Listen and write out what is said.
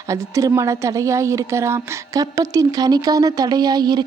அது திருமண தடையாய் இருக்கலாம், கற்பத்தின் கனிக்கான தடையாய்.